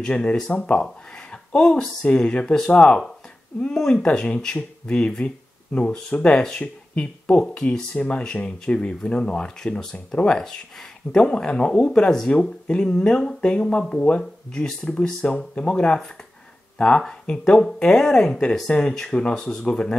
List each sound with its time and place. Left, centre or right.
0.0 s speech: centre